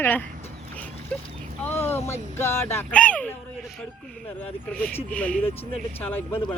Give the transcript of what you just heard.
Oh my God, అక్కడ ఎవరో ఏదో కడుక్కుంటున్నారు. అది ఇక్కడికి వచ్చింది మళ్ళీ. ఇది వచ్చిందంటే చాలా ఇబ్బంది పడాలి.